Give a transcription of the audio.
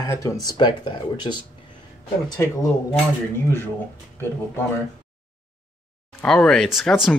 I had to inspect that, which is gonna take a little longer than usual. Bit of a bummer. Alright, it's got some